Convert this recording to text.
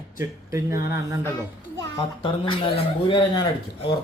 ചിട്ട് ഞാൻ അന്നുണ്ടല്ലോ ഖത്തറിന്ന് നിലമ്പൂര് വരെ ഞാൻ അടിക്കും.